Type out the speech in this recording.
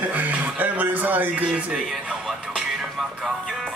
But it's how he couldn't see.